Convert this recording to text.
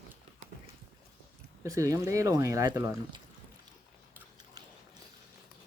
ไปซื้อยามใดเราให้หลายตลอดเนาะ